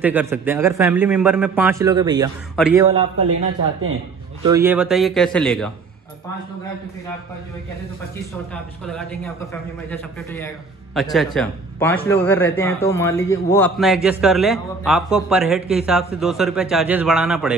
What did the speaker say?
कर सकते हैं। अगर फैमिली मेम्बर में 5 लोग हैं भैया और ये वाला आपका लेना चाहते हैं तो ये बताइए कैसे लेगा? और 5 लोग हैं तो फिर आपका जो है कैसे तो 2500 होता है, आप इसको लगा देंगे, आपका फैमिली में इधर सेपरेट हो जाएगा। अच्छा, 5 लोग अगर रहते हैं तो मान लीजिए वो अपना एडजस्ट कर ले, आपको पर हेड के हिसाब से 200 रुपये चार्जेस बढ़ाना पड़ेगा।